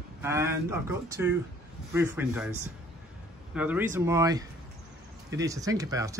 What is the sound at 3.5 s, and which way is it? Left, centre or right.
Speech, centre.